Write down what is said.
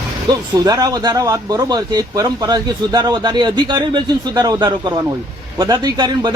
તો સુધારા વધારા વાત બરોબર છે, એક પરંપરા છે કે સુધારા વધારે અધિકારી બેસીને સુધારા વધારો કરવાનો હોય, પદાધિકારીને બધા.